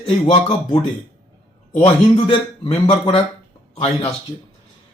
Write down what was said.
এই ওয়াকফ বোর্ডে অহিন্দুদের মেম্বার করার আইন আসছে।